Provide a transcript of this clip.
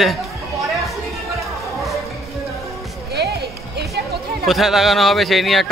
কোথায় লাগানো হবে সেই নিয়ে একটা।